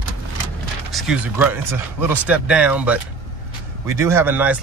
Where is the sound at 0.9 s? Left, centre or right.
Centre.